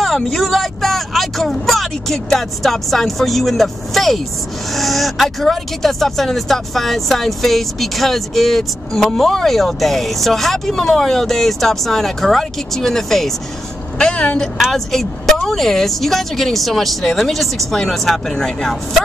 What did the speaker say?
You like that? I karate kicked that stop sign for you in the face. I karate kicked that stop sign in the stop sign face because it's Memorial Day. So happy Memorial Day, stop sign. I karate kicked you in the face. And as a bonus, you guys are getting so much today. Let me just explain what's happening right now.